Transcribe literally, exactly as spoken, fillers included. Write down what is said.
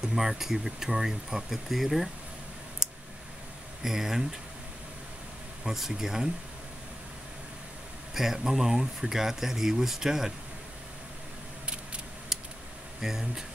The Marquis Victorian Puppet Theater. And once again, Pat Malone forgot that he was dead. And